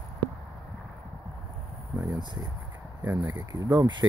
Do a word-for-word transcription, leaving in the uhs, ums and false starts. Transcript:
Nagyon szépek. Jönnek egy kis dombsé.